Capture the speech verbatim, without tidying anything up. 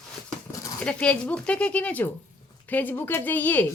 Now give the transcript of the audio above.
এটা ফেসবুক থেকে কিনেছো? ফেসবুকের যে ইয়ে।